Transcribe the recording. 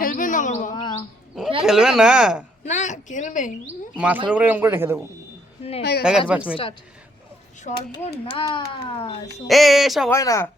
খেলবে না বাবা। খেলবে না। না, খেলবে। মাথার উপরে এরকম করে রেখে দেবো। হয়ে গেছে 5 মিনিট। সর্বনাশ। এসব হয় না।